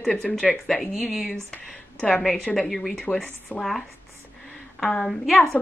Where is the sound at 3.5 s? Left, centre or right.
Left.